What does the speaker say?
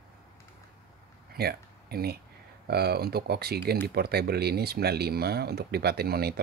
Ya, ini untuk oksigen di portable ini 95, untuk di paten monitor.